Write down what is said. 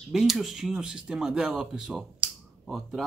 Bem justinho o sistema dela, ó, pessoal. Ó,